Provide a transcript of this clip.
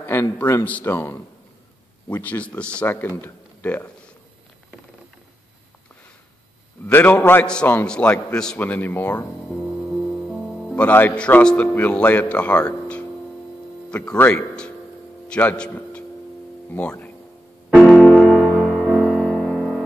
And brimstone, which is the second death. They don't write songs like this one anymore, but I trust that we'll lay it to heart. The Great Judgment Morning.